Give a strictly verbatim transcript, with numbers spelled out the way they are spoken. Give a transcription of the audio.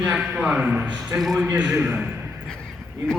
Aktualne, szczególnie żywe. I